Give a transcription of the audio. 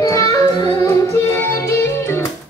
Lá rừng che kín.